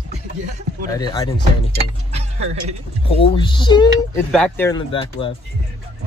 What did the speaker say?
Yeah. I didn't say anything. Alright. Oh shit! It's back there in the back left.